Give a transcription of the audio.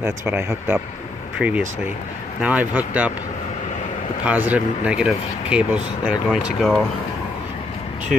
That's what I hooked up previously. Now I've hooked up the positive and negative cables that are going to go to